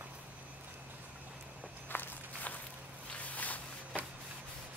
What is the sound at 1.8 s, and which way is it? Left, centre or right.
Walk, left.